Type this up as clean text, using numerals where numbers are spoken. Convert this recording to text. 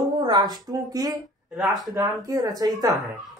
वो राष्ट्रों के राष्ट्रगान के रचयिता हैं।